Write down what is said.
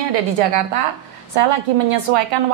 Ada di Jakarta. Saya lagi menyesuaikan.